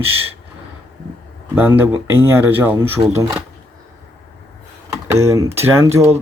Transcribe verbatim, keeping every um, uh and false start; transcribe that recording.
Ben de bu en iyi aracı almış oldum. Ee, Trendyol.